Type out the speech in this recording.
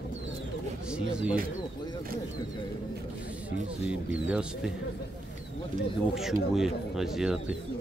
Сизые, сизые, белясты и двухчубые азиаты.